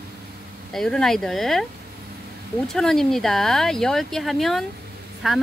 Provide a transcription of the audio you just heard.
자, 요런 아이들 5,000원입니다. 10개 하면 4만.